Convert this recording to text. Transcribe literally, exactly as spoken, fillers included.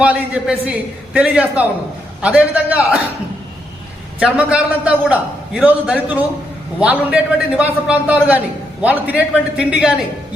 అని చెప్పేసి తెలియజేస్తా ఉన్నాం. అదేవిధంగా చర్మకారులంతా కూడా ఈరోజు దళితులు వాళ్ళు ఉండేటువంటి నివాస ప్రాంతాలు కానీ, వాళ్ళు తినేటువంటి తిండి కానీ.